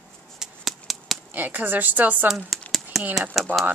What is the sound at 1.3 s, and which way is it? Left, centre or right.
Speech, right.